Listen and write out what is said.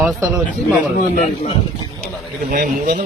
సంస్థలు వచ్చి మమ్మల్ని ఇక్కడ మేము 300.